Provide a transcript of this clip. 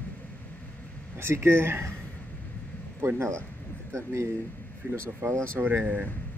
Así que, pues nada, esta es mi filosofada sobre